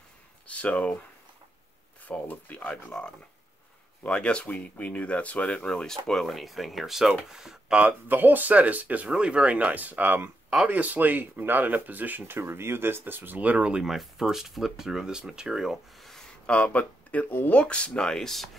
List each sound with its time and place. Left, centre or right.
0.5 s speech: centre
2.0 s speech: left; by 7.8 s centre
7.8 s speech: right
13.8 s speech: centre